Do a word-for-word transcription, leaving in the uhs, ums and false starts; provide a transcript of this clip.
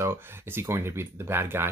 Is he going to be the bad guy?